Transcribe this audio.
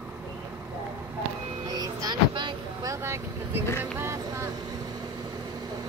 Are you standing back? Well back, because they're coming past that.